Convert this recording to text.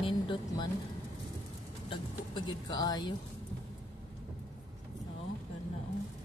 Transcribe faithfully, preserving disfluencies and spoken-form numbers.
Nindot man. Dagko pa gyud kaayo. Oo, kana oh.